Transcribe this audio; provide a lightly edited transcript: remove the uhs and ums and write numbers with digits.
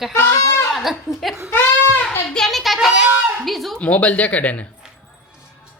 દે નહીં કાંઈ હવે બીજું. મોબાઈલ દેખાડે ને.